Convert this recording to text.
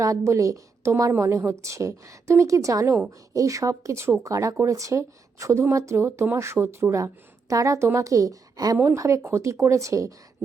রাত বলে তোমার মনে হচ্ছে। তুমি কি জানো এই সব কিছু কারা করেছে? শুধুমাত্র তোমার শত্রুরা। তারা তোমাকে এমনভাবে ক্ষতি করেছে।